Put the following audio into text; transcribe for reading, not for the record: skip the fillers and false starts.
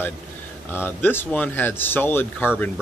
This one had solid carbon.